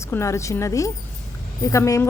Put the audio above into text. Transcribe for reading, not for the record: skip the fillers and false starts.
తీసుకున్నారు చిన్నది. ఇక మేము.